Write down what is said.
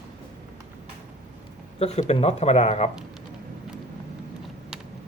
ก็คือเป็นน็อตธรรมดาครับ